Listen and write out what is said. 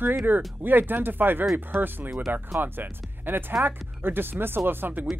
Creator, we identify very personally with our content. An attack or dismissal of something we